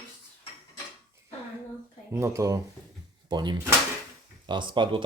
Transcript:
A, no okej. No to po nim. A spadło.